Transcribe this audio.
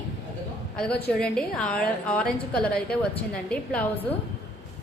అదిగో చూడండి, orange colour అయితే వచ్చిందండి బ్లౌజు.